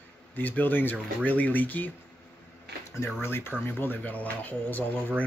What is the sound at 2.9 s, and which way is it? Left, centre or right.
Speech, left.